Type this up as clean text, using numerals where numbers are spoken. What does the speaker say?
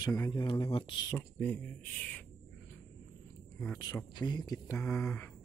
Pesan aja lewat Shopee guys. Lewat Shopee kita.